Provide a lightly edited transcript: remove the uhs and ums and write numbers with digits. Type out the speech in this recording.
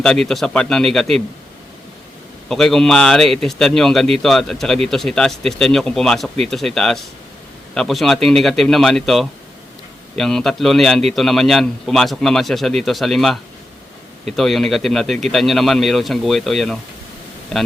Dito sa part ng negative. Okay, kung maaari, i-tester nyo hanggang dito at saka dito sa itaas. I-tester nyo kung pumasok dito sa itaas. Tapos yung ating negative naman ito, yung tatlo na yan, dito naman yan. Pumasok naman siya dito sa lima. Ito, yung negative natin. Kita nyo naman, mayroon siyang guhit. O yan o. Yan.